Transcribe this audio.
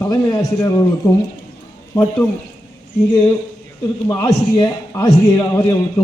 தலைமை ஆசிரியர் அவர்களுக்கும் மற்றும் இங்கே இருக்கும் ஆசிரியர் அவர்களுக்கும்.